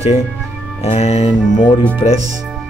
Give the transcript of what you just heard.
Okay, and more you press.